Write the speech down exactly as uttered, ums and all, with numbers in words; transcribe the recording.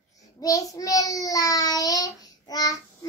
বিসমিল্লাহির।